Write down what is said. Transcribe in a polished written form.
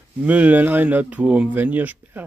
Müllen einer Turm, wenn ihr sperrt.